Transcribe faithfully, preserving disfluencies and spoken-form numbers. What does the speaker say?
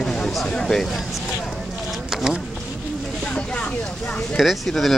Desespera, ¿no? ¿Querés ir de la